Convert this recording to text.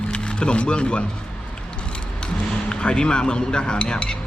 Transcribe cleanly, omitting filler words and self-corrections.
ขนมเบื้องยวน ใครที่มาเมืองมุกดาหารเนี่ย